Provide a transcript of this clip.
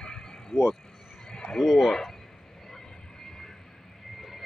Вот. Вот.